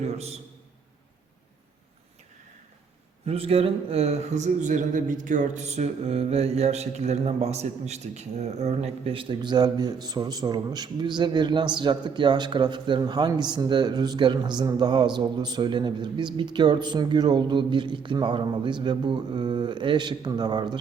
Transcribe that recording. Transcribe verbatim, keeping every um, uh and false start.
Görüyoruz. Rüzgarın e, hızı üzerinde bitki örtüsü e, ve yer şekillerinden bahsetmiştik. E, örnek beşte güzel bir soru sorulmuş. Bize verilen sıcaklık yağış grafiklerinin hangisinde rüzgarın hızının daha az olduğu söylenebilir? Biz bitki örtüsünün gür olduğu bir iklimi aramalıyız ve bu e, E şıkkında vardır.